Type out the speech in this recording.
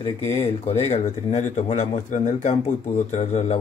Que el colega, el veterinario, tomó la muestra en el campo y pudo traerla al